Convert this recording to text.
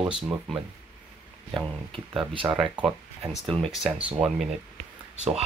Movement yang kita bisa record and still make sense 1 minute. So.